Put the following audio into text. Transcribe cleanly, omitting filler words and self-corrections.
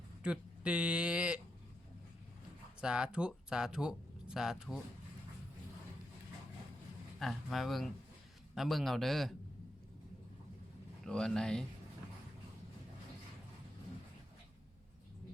จุติ สาธุ สาธุ สาธุ อ่ะ มาเบิ่ง มาเบิ่งเอาเด้อ ตัวไหน